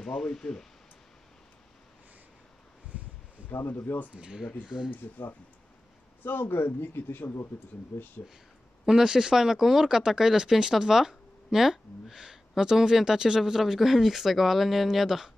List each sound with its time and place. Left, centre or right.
0.0 s speech: centre
2.9 s a sound: right
3.5 s speech: left
4.1 s speech: right
4.9 s speech: left
6.2 s speech: left
8.8 s speech: centre